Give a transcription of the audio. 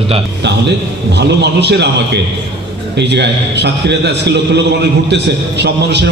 তাহলে ভালো মানুষের আমাকে এই জায়গায় সাতক্ষীরাতে আজকে লক্ষ লক্ষ মানুষ ঘুরতেছে, সব মানুষের।